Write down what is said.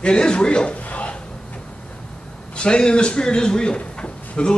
It is real. Slain in the Spirit is real. For those